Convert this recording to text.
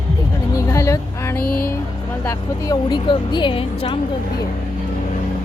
इकडे निघालोत आणि तुम्हाला दाखवते, एवढी गर्दी आहे, जाम गर्दी आहे.